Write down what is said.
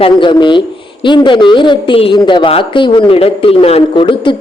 தங்கமே, இந்த நேரத்தில் இந்த வாக்கை உன்னிடத்தில் நான் கொடுத்து